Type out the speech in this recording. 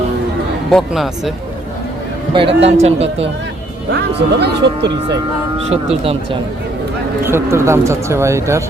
বকনা আছে। ভাই, এটার দাম চান কত? দাম ভাই 70 চাই। 70 দাম চান। 70 দাম চাচ্ছে ভাই এটার।